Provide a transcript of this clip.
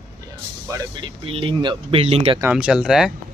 यहाँ पे बड़े बड़ी बिल्डिंग का काम चल रहा है।